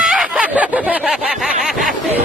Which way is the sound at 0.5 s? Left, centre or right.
Right.